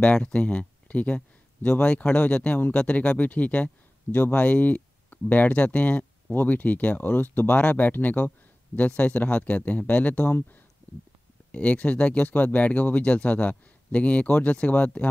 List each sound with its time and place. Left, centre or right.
0.0 s speech: centre
11.5 s speech: left